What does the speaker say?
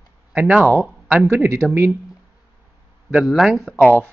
And now I'm going to determine the length of